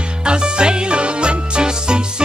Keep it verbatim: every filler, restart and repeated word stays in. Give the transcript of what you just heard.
A sailor went to sea.